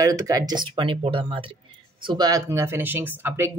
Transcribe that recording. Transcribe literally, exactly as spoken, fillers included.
கழுத்துக்கு அட்ஜஸ்ட் பண்ணி போடுற மாதிரி சூப்பராக இருக்குங்க ஃபினிஷிங்ஸ். அப்படியே.